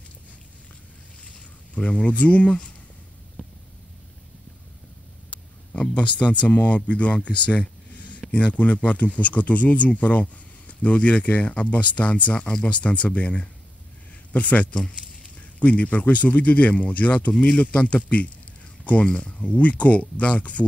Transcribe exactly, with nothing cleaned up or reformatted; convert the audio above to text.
Proviamo lo zoom, abbastanza morbido, anche se in alcune parti un po' scattoso lo zoom, però devo dire che è abbastanza abbastanza bene. Perfetto. Quindi per questo video demo girato mille ottanta p con Wiko Dark Full.